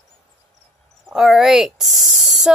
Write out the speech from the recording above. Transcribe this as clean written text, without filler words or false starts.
Alright, so.